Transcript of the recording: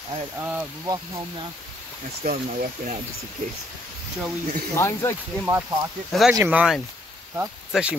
Alright, we're walking home now. I still have my weapon out just in case. Joey. Mine's like in my pocket. That's actually mine. Huh? It's actually.